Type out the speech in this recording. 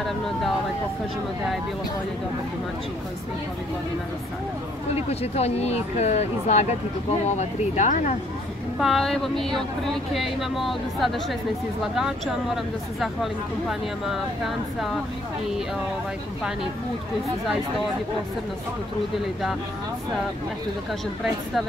Naravno da pokažemo da je Bijelo Polje dobar domaćin kao i svih ovih godina do sada. Koliko će to njih izlagati tokom ova 3 dana? Pa evo, mi otprilike imamo do sada 16 izlagača. Moram da se zahvalim kompanijama Franca i kompaniji Put koji su zaista ovdje posebno se potrudili da, eto da kažem, predstave.